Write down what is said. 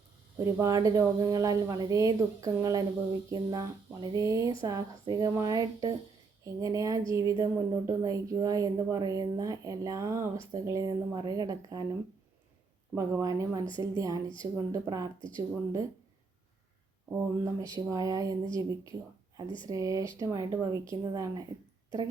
ഒരുപാട് രോഗങ്ങളാൽ വളരെ ദുഃഖങ്ങൾ അനുഭവിക്കുന്ന, വളരെ സാഹസികമായിട്ട് എങ്ങനെയാ ജീവിതം മുന്നോട്ട് നയിക്കുക എന്ന് പറയുന്ന എല്ലാ അവസ്ഥകളിൽ നിന്നും മറികടക്കാനും ഭഗവാനെ മനസ്സിൽ ധ്യാനിച്ചുകൊണ്ട് പ്രാർത്ഥിച്ചുകൊണ്ട് ഓം നമഃ ശിവായ എന്ന് ജപിക്കൂ. അതിശ്രേഷ്ഠമായിട്ട് ഭവിക്കുന്നതാണ്. എത്ര.